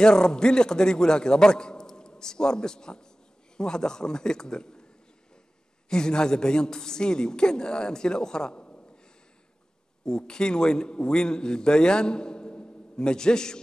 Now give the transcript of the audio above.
غير ربي اللي يقدر يقول هكذا برك، سوى ربي سبحانه، واحد آخر ما يقدر. إذن هذا بيان تفصيلي، وكاين أمثلة أخرى. وكاين وين البيان ما جاش.